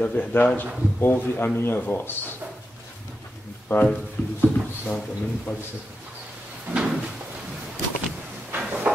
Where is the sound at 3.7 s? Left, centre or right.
Left.